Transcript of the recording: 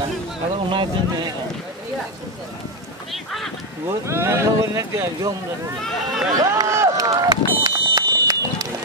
ᱟᱫᱚ ᱚᱱᱟ ᱜᱤᱧ ᱢᱮᱱᱮᱫᱼᱟ᱾ ᱧᱮᱞ ᱫᱚ ᱧᱮᱞ ᱜᱮᱭᱟ, ᱡᱚᱢ ᱫᱚ᱾